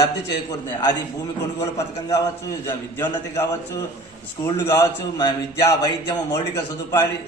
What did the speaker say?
లబ్ధి చేకూరుతుంది. అది భూమి కొనుగోలు పథకం కావచ్చు, విద్యోన్నతి కావచ్చు, స్కూళ్ళు కావచ్చు, విద్యా వైద్యము, మౌలిక సదుపాయాలు.